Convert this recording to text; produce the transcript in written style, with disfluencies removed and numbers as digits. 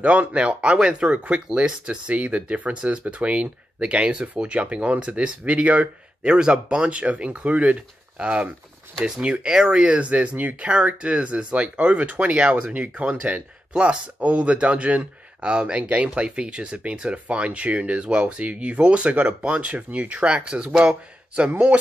On. Now, I went through a quick list to see the differences between the games before jumping on to this video. There is a bunch of included, there's new areas, there's new characters, there's like over 20 hours of new content, plus all the dungeon and gameplay features have been sort of fine-tuned as well. So you've also got a bunch of new tracks as well. So more